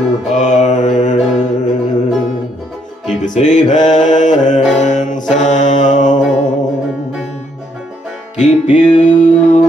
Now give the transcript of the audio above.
Heart, keep it safe and sound, keep you.